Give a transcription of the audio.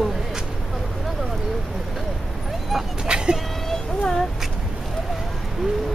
Olá.